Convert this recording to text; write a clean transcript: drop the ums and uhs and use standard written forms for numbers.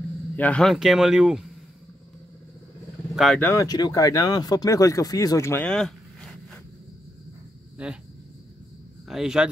E arranquemos ali o cardan, tirei o cardan. Foi a primeira coisa que eu fiz hoje de manhã, né? Aí já.